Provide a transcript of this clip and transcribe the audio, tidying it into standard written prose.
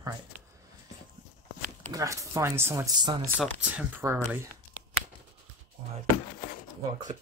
Right. I'm gonna have to find somewhere to stand this up temporarily while I clip.